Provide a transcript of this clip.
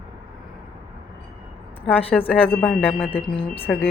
तर अशाच ह्याच भांड्यामध्ये मी सगळे.